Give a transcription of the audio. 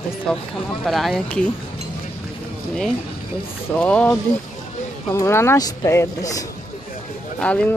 O pessoal fica na praia aqui, né? Depois sobe. Vamos lá nas pedras. Ali.